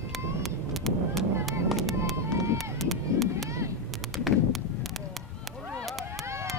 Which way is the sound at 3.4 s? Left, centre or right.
Right.